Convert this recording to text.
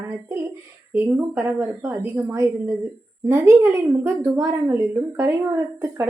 காரணத்தில் எங்கும் பரபரப்பு அதிகமாயிருந்தது. நதிகளின் முகத்துவாரங்களிலும் கரையோரத்துக்.